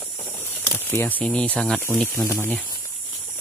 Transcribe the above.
Tapi yang sini sangat unik teman-teman ya.